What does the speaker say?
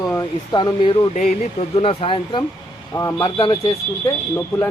ఇస్తాను. మీరు డైలీ పొద్దున సాయంత్రం మర్దన చేసుకుంటే నొప్పులు.